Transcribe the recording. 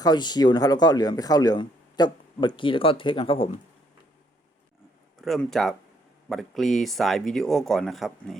เข้าชิวนะครับ แล้วก็เหลืองไปเข้าเหลืองเจ้าบัตรกรีแล้วก็ test กันครับผม เริ่มจากบัตรกรีสายวิดีโอก่อนนะครับนี่